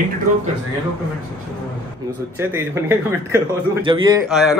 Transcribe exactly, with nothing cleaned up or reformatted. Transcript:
Hint drop कर सके लोग कमेंट सेक्शन में। सोचे तेज बन के कमेंट करवा दूं। जब ये आया ना।